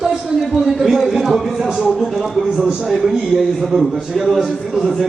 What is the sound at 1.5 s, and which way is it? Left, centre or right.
Speech, centre.